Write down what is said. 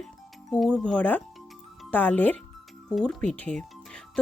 পুর ভরা তালের পুর পিঠে। তো।